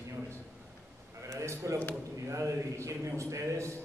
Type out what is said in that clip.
Señores, agradezco la oportunidad de dirigirme a ustedes.